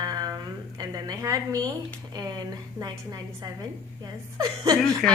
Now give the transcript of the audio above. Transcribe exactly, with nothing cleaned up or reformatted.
Um, and then they had me in nineteen ninety-seven, yes. Okay.